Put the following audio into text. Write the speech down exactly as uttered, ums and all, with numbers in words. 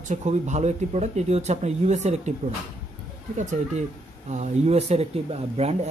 হচ্ছে খুবই ভালো একটি প্রোডাক্ট। এটি হচ্ছে আপনার ইউএসের একটি প্রোডাক্ট, ঠিক আছে। এটি ইউএসের একটি ব্র্যান্ড।